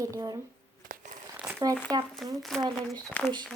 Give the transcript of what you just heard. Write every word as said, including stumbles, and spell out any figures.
Geliyorum. Evet, yaptım. Böyle bir squishy.